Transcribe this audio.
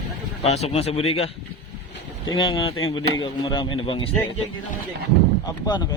Pasok na sa bodega. Tingnan nga natin yung bodega kung marami na bang isda ito. Jeng, Jeng, dito mo, Jeng. Aba, naka